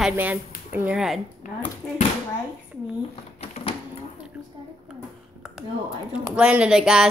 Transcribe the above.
Head, man. In your head. Not sure he likes me. I don't think he's got a crush. No, I don't. Landed it, guys.